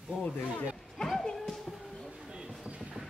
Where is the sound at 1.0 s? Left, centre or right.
Centre.